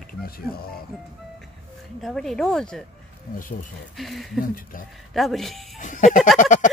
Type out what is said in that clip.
きますよ。ラブリーローズ。うん、そうそう。なんて言った？ラブリー。